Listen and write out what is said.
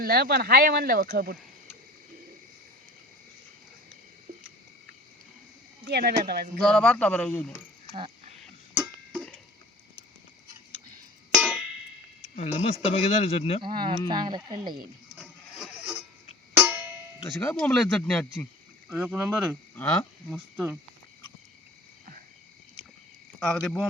म्हणलं पण हाय म्हणलं खळबुट. दे ना बेटा. जरा भाता बरं गेली. हा. मस्त पैकी झाली चटणी. हा, चांगलं कडलं येईल. कशी काय बोंबलाय चटणी आजची? एक नंबर आहे. हा. मस्त आहे. अगदी बोंब.